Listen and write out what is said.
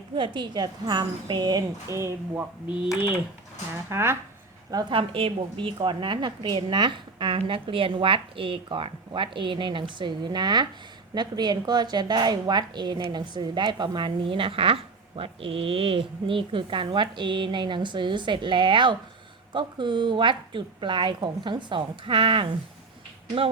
เพื่อที่จะทำเป็น a บวก b นะคะ เราทำ a บวก b ก่อนนะนักเรียนนะนักเรียนวัด a ก่อน วัด a ในหนังสือนะ นักเรียนก็จะได้วัด a ในหนังสือได้ประมาณนี้นะคะ วัด a นี่คือการวัด a ในหนังสือเสร็จแล้ว ก็คือวัดจุดปลายของทั้งสองข้าง เมื่อ